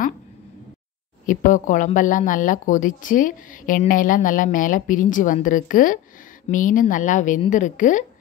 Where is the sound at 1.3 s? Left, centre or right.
Left.